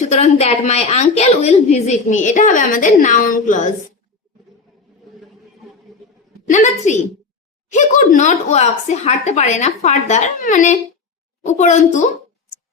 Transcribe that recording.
সুতরাং that my uncle will visit me, এটা হবে আমাদের noun clause. Number 3, he could not walk, সে হাঁটতে পারে না, ফার্দার মানে উপরন্তু।